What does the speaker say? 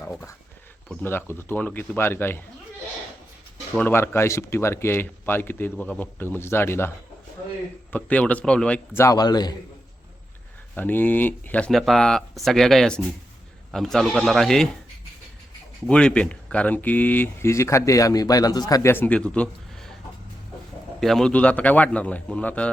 हो का, पुढनं दाखवतो. तोंड किती बारीक आहे, तोंड बारका आहे, शिपटी बारकी आहे, पाय किती आहेत बघा मोठं, म्हणजे जाडीला. फक्त एवढंच प्रॉब्लेम आहे, जावाळलं आहे. आणि ह्यासनी आता सगळ्या गायासनी आम्ही चालू करणार आहे गोळी पेंट, कारण की ही जी खाद्य आहे आम्ही बैलांचंच खाद्य असं देत होतो, त्यामुळे दूध आता काय वाढणार नाही म्हणून आता.